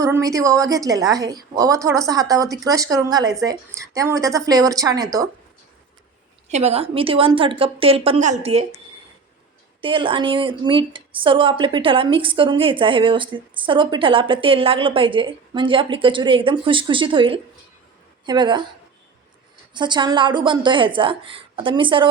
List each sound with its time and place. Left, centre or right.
0.0 s a woman's voice: centre
6.5 s a woman's voice: right
9.8 s a woman's voice: right
19.7 s a woman's voice: centre